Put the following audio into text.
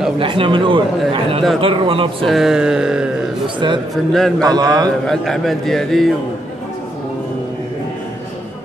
إحنا بنقول إحنا نقر ونبصم. الأستاذ فنان مع الأعمال ديالي.